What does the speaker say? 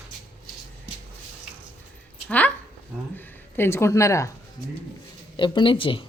ఆ? తెంచుకుంటున్నారా? ఎప్పటి నుంచి?